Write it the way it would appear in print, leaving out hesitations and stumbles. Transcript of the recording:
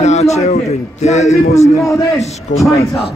Our children, dirty Muslim scumbags.